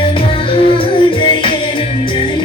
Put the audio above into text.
మహాదయను.